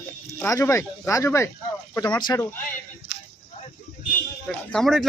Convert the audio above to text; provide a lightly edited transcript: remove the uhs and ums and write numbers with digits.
రాజుభాయ్, రాజుభాయ్, కొంచెం అటు సైడు. తమ్ముడు ఇట్లా.